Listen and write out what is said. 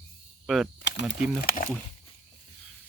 เปิดมาจิ้มดูอุ้ย